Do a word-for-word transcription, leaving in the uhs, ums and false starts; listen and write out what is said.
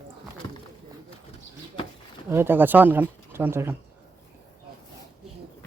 เออเจ้าก็ซ่อนกันซ่อนใส่กัน.